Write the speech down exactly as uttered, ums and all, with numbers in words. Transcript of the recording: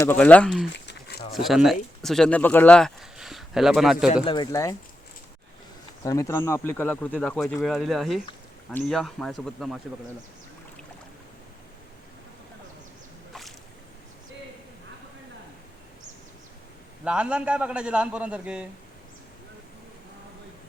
पकडला सुशांतने, सुशांतने पकडला. ह्याला पण आठवतो. भेटलाय. तर मित्रांनो, आपली कलाकृती दाखवायची वेळ आलेली आहे आणि या माझ्यासोबत आता मासे पकडायला. लहान लहान काय पकडायचे, लहान पोरांसारखे.